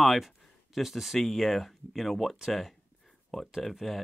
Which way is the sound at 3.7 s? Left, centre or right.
Centre.